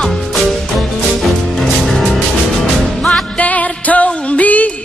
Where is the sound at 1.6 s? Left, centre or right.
Centre.